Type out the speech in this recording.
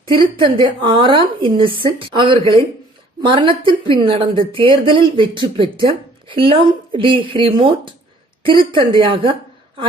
திருத்தந்தை ஆறாம் இன்னசென்ட் அவர்களின் மரணத்தின் பின் நடந்த தேர்தலில் வெற்றி பெற்ற ஹில்லோம் டி ஹிரிமோட் திருத்தந்தையாக